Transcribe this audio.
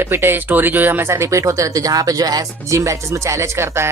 Repeat story जो है हमेशा रिपीट होते रहती है, जहाँ पे जो है जिम बैचेस में चैलेंज करता है।